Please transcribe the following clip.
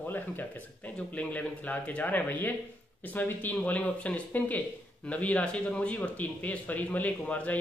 Ball है, हम क्या कह सकते हैं, जो प्लेइंग 11 खिला के जा रहे हैं वही है। इसमें भी 3 bowling option spin के, नबी, राशिद और मुजीब, और 3 पेस, फरीद मलिक, उमरजाई।